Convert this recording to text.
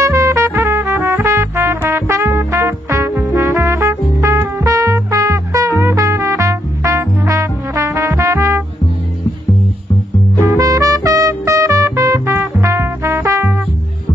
(no speech)